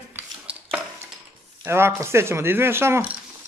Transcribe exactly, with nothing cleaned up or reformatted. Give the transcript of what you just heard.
Evo ovako, sve ćemo da izmešamo.